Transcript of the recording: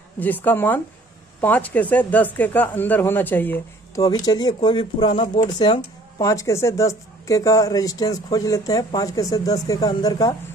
जिसका मान 5 के से 10 के का अंदर होना चाहिए। तो अभी चलिए कोई भी पुराना बोर्ड से हम 5 के से 10 के का रेजिस्टेंस खोज लेते हैं, 5 के से 10 के का अंदर का।